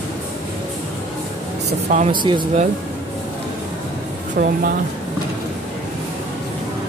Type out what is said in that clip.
It's a pharmacy as well. Chroma.